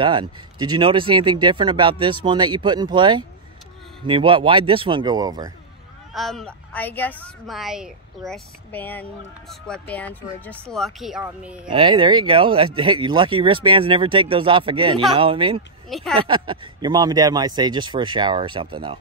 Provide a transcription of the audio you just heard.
Done. Did you notice anything different about this one that you put in play? I mean, why'd this one go over? I guess my wristband, sweatbands were just lucky on me. Hey, there you go. Lucky wristbands, never take those off again, you know what I mean? Yeah. Your mom and dad might say just for a shower or something, though.